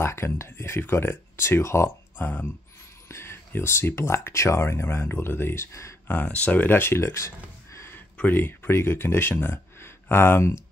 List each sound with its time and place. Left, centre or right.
0.0 s speech: left
2.1 s speech: left
3.1 s speech: left
5.7 s speech: left
6.0 s speech: left
8.3 s speech: left